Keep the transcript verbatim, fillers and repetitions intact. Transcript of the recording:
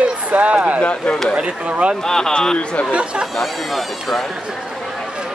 Sad. I did not know that. Ready for the run? Uh-huh. The deers have like not doing what they cry.